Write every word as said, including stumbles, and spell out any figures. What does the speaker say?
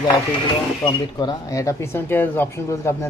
আউটগুলো complete করা। এটা পিছনকে অপশনগুলো যদি আপনার।